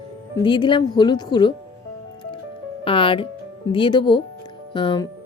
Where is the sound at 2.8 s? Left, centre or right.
Centre.